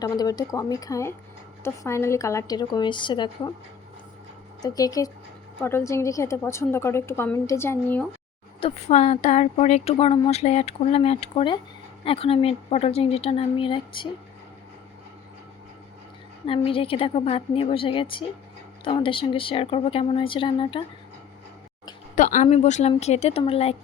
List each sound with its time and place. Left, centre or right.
0.0 s a woman's voice: centre
4.6 s a woman's voice: centre
8.6 s speech: left
16.5 s speech: left
22.1 s speech: left